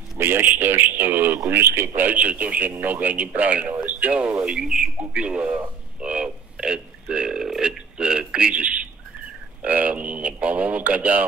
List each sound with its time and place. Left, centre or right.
0.2 s a man's voice: right
2.0 s speech: right
3.8 s radio: right
4.2 s speech: centre
5.1 s speech: right